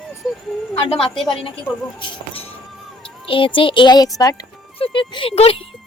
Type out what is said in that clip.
আড্ডা মারতেই পারি না, কি করবো? এ হচ্ছে এআই এক্সপার্ট।